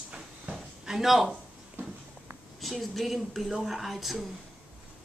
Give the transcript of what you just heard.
I know. She's bleeding below her eye too.